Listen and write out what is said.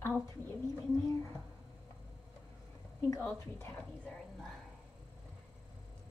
All three of you in there? I think all three tabbies are in the.